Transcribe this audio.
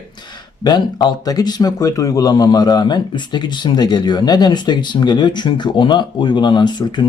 Ben alttaki cisme kuvvet uygulamama rağmen üstteki cisim de geliyor. Neden üstteki cisim geliyor? Çünkü ona uygulanan sürtünme